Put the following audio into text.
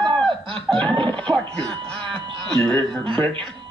Fuck you, you ignorant bitch.